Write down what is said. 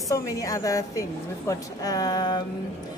So many other things. We've got